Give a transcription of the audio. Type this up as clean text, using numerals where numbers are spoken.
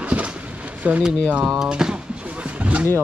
胜利你好，今天有。